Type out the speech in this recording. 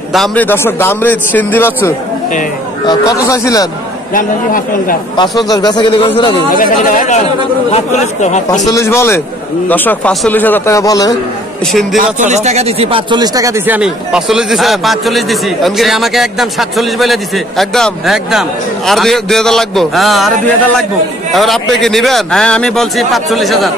দামরি দর্শক, দামরি সিন্ধি বাছুর। কত চাইছিলেন? 550। বেচা কিনে করেছে নাকি? 45 বলে দর্শক, 45,000 টাকা বলে সিন্ধি। 45 টাকা দিছি, 45 টাকা দিছি আমি। 45 দিছেন? 45 দিছি। সে আমাকে একদম 47 বলে দিছে। একদম একদম। আর 2000 লাগবো? হ্যাঁ, আর 2000 লাগবো। এখন আপনি কি নিবেন? হ্যাঁ, আমি বলছি 45,000।